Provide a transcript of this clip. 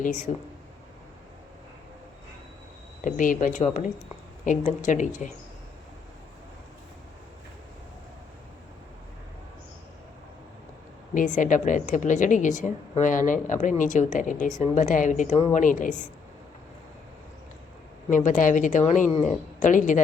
લઈશું, એટલે બે બાજુ આપણે એકદમ ચડી જાય. બે સાઈડ આપણે થેપલો ચડી ગયો છે. હવે આને આપણે નીચે ઉતારી લઈશું. બધા આવી રીતે હું વણી લઈશ. મેં બધા આવી રીતે વણીને તળી લીધા.